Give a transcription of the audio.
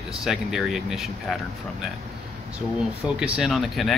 A secondary ignition pattern from that. So we'll focus in on the